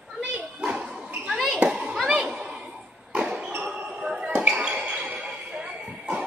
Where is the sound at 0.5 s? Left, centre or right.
Centre.